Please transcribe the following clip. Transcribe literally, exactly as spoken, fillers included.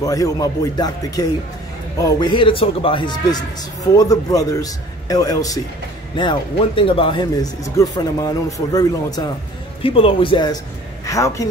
Here with my boy Doctor K. Uh, we're here to talk about his business, For the Brothers L L C. Now, one thing about him is he's a good friend of mine, known him for a very long time. People always ask, how can